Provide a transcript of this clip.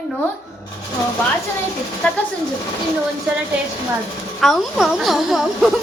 ಹಣ್ಣು ಭಾಳ ಚೆನ್ನಾಗೈತಿ. ತಕ ಸಂಜು, ತಿನ್ನು, ಒಂದ್ಸಲ ಟೇಸ್ಟ್ ಮಾಡು. ಅಮ್ಮ ಅಮ್ಮ ಅಮ್ಮ ಅಮ್ಮ.